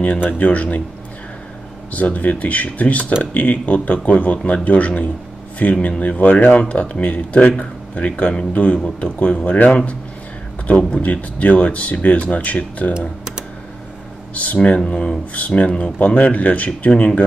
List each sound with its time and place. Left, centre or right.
0.2 s speech: left
1.9 s speech: left
9.7 s speech: left
14.3 s speech: left